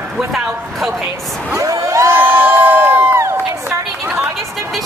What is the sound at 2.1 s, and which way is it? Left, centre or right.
Crowd, right.